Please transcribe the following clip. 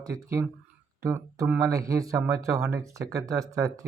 तितकी तुम्हाला ही समस्या होण्याची शक्यता जास्त असते.